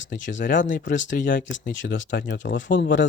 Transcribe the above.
Чи зарядний пристрій якісний, чи достатньо телефон бере.